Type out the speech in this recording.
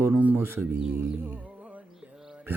보는 모습이.